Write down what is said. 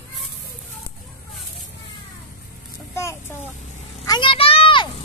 Ok, cho. Anh Nhật ơi!